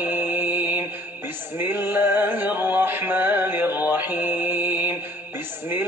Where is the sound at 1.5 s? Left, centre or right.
Right.